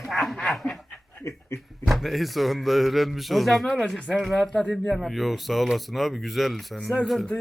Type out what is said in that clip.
Neyse, onu da öğrenmiş oldum. Hocam ne olacak, seni rahatlatayım diye anlattım. Yok, sağ olasın abi, güzel sen. Sıkıntı.